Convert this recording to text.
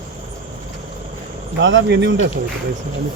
దాదాపు ఎన్ని ఉంటాయి సార్ ఇక్కడ రైస్?